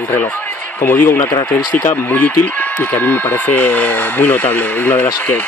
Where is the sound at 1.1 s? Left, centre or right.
Left.